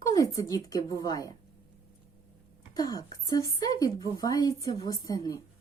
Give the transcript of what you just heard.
Коли це, дітки, буває? Так, це все відбувається восени.